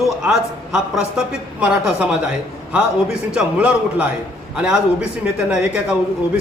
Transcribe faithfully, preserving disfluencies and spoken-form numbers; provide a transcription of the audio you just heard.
आज हा प्रस्थापित मराठा समाज आहे, हा ओबीसीच्या मुळावर उठला आहे आणि आज ओबीसी नेत्यांना एका एका ओबीसी.